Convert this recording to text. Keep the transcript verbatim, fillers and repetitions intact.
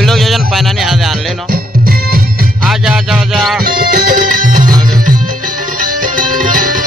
ଲୋକ ଯାଉଛନ୍ ପାଏନ୍ ଆନି, ଇହାଦେ ଆନଲେ ନ। ଆଜା, ଆଜା, ଆଜା।